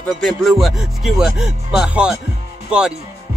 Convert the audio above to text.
Never been bluer, skewer, my heart, body.